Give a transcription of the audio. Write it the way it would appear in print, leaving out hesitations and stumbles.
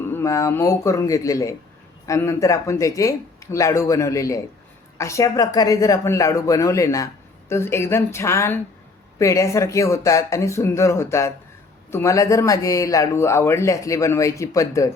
मऊ करून घेतलेले आहे आणि नंतर आपण त्याचे लाडू बनवलेले आहेत. अशा प्रकारे जर आपण लाडू बनवले ना, तर एकदम छान पेढ्यासारखे होतात आणि सुंदर होतात. तुम्हाला जर माझे लाडू आवडले असले बनवायची पद्धत.